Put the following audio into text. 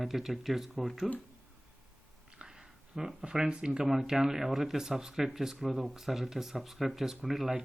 అయితే చెక్ చేసుకోవచ్చు. ఫ్రెండ్స్, ఇంకా మన ఛానల్ ఎవరైతే సబ్స్క్రైబ్ చేసుకోలేదో ఒకసారి అయితే సబ్స్క్రైబ్ చేసుకోండి, లైక్.